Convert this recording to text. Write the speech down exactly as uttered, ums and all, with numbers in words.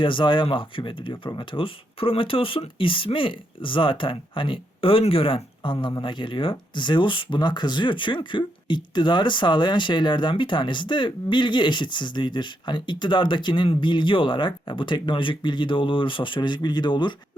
Cezaya mahkum ediliyor Prometheus. Prometheus'un ismi zaten hani öngören anlamına geliyor. Zeus buna kızıyor çünkü iktidarı sağlayan şeylerden bir tanesi de bilgi eşitsizliğidir. Hani iktidardakinin bilgi olarak, bu teknolojik bilgi de olur, sosyolojik bilgi de olur.